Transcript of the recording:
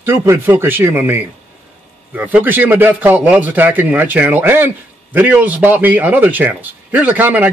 Stupid Fukushima meme. The Fukushima Death Cult loves attacking my channel and videos about me on other channels. Here's a comment I